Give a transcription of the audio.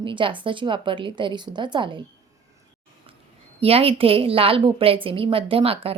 जास्तची वापरली तरीसुद्धा चालेल. या इथे लाल भोपळ्याचे मी मध्यम आकार.